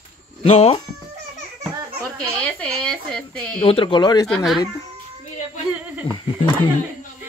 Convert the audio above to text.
No. Porque ese es este. Otro color y este negrito. Mire, pues.